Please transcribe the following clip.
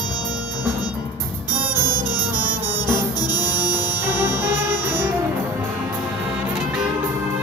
(no speech)